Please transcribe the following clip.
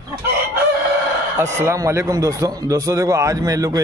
अस्सलाम वालेकुम दोस्तों। देखो आज मैं इन लोग को।